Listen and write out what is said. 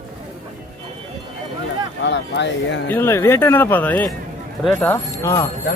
ಇಲ್ಲ, ರೇಟ್ ಏನದಪ್ಪ ಅದ? ಏ. ರೇಟಾ? ಹಾಂ.